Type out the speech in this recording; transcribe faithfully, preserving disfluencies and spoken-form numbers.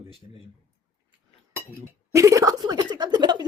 Oluyor işte Emineciğim. Aslında gerçekten de.